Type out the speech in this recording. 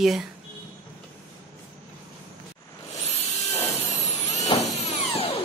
है।